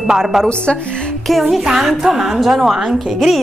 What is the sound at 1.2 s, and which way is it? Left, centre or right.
A woman's voice, centre.